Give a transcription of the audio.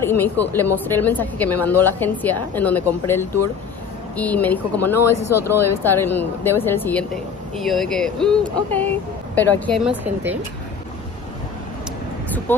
Y me dijo, le mostré el mensaje que me mandó la agencia en donde compré el tour y me dijo como: "No, ese es otro, debe ser el siguiente". Y yo de que, ok. Pero aquí hay más gente. Supongo.